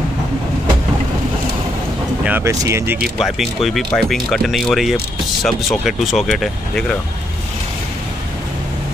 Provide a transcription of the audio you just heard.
यहाँ पे सीएनजी की पाइपिंग, कोई भी पाइपिंग कट नहीं हो रही है, सब socket to socket है, देख रहे हो।